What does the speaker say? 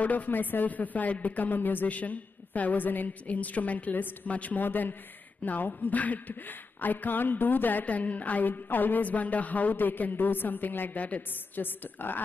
Of myself if I had become a musician, if I was an instrumentalist, much more than now, but I can't do that, and I always wonder how they can do something like that. It's just,